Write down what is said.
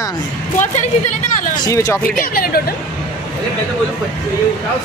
बहुत सारी चीजें लेते ना अलग. She, chocolate. आपल्याकडे टोटल.